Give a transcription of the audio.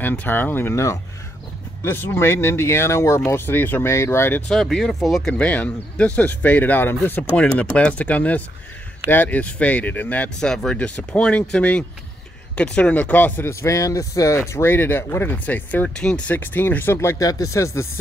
Entire, I don't even know. This is made in Indiana, where most of these are made, right? It's a beautiful looking van. This is faded out. I'm disappointed in the plastic on this. That is faded, and that's very disappointing to me, considering the cost of this van. This it's rated at, what did it say, 13, 16 or something like that. This has the